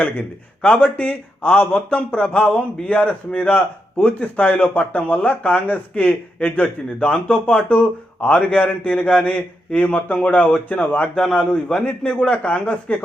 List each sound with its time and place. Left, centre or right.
0.0 s speech: left
11.1 s speech: centre